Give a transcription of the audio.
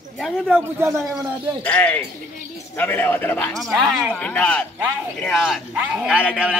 எங்கிட்டா புடிச்சாதாங்க இவனா? டேய். டேய், சபையிலே வந்துடுமா? இன்னார், இன்னார், யார்?